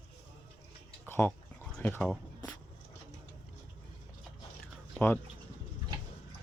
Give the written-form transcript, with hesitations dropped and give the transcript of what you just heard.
คอกให้เขา เพราะ